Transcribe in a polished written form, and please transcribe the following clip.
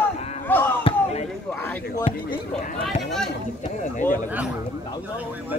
Nãy giờ là cũng nhiều lắm.